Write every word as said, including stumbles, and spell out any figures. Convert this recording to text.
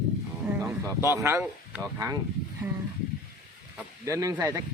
อ๋อสองสอบ ต่อครั้ง ต่อครั้ง ค่ะ ครับเดือนหนึ่งใส่จัก